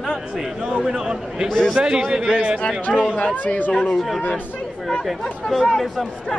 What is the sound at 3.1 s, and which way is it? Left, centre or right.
Speech, left.